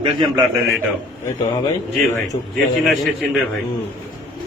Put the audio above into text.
Belgium blood line এটাও। এটা হ্যাঁ ভাই। জি ভাই, যে চিনা সে চিনবে ভাই।